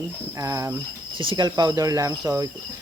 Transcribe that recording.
Sisical powder lang. So,